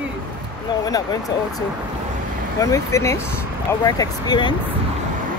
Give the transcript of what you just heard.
No, we're not going to O2. When we finish our work experience,